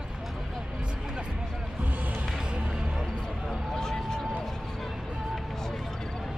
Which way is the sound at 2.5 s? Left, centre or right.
Centre.